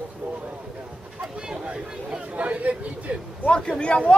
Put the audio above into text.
Walk him, yeah, walk.